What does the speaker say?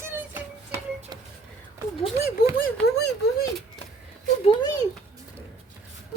ও বুবুই বুবুই বুবুই বুবুই, ও বুবুই।